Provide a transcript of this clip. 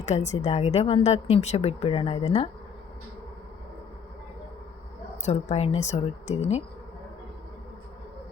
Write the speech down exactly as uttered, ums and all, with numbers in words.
ಕಲಸಿದ್ದಾಗಿದೆ. ಒಂದು ಹತ್ತು ನಿಮಿಷ ಬಿಟ್ಬಿಡೋಣ ಇದನ್ನು. ಸ್ವಲ್ಪ ಎಣ್ಣೆ ಸವರ್ತಿದ್ದೀನಿ.